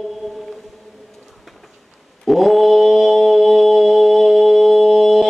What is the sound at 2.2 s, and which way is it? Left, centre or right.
Mantra, centre.